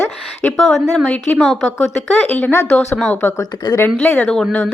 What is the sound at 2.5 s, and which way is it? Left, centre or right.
Speech, left.